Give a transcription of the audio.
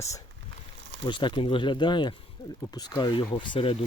Ось так він виглядає. Опускаю його всередину.